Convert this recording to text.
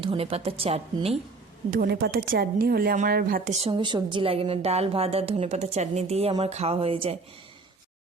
ধনেপাতার চাটনি। ধনেপাতার চাটনি হলে আমার আর ভাতের সঙ্গে সবজি লাগে না, ডাল ভাত আর ধনেপাতার চাটনি দিয়েই আমার খাওয়া হয়ে যায়।